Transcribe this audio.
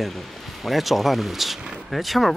我连早饭都没吃。哎，前面。